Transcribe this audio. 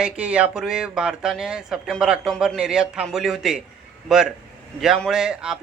की यापूर्वी भारताने सप्टेंबर ऑक्टोबर निर्यात थांबवली होती, ज्यामुळे.